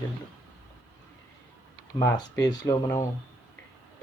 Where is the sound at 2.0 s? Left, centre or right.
Centre.